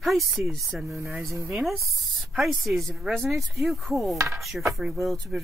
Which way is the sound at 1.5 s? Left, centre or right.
Centre.